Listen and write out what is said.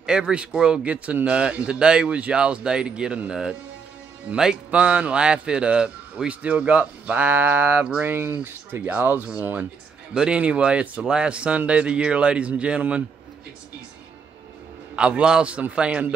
Every squirrel gets a nut, and today was y'all's day to get a nut. Make fun, laugh it up. We still got 5 rings to y'all's 1. But anyway, it's the last Sunday of the year, ladies and gentlemen. I've lost some fan.